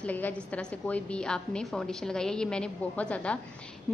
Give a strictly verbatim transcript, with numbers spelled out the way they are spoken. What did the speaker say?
लगेगा जिस तरह से कोई भी आपने फाउंडेशन लगाई है। ये मैंने बहुत ज़्यादा।